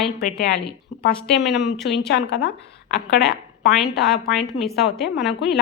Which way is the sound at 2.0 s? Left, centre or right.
Left.